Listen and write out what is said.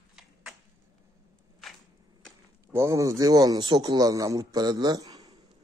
Bog'imiz devorni sokillarini ham urib beradilar.